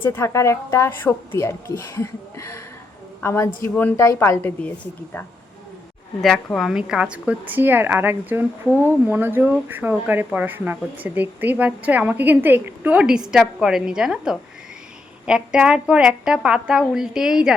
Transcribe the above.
বেঁচে থাকার একটা শক্তি আর কি। আমার জীবনটাই পাল্টে দিয়েছে গীতা। দেখো আমি কাজ করছি আর আরেকজন খুব মনোযোগ সহকারে পড়াশোনা করছে, দেখতেই পাচ্ছ। আমাকে কিন্তু একটুও ডিস্টার্ব করেনি, জানো তো, একটার পর একটা পাতা উল্টেই যাচ্ছে।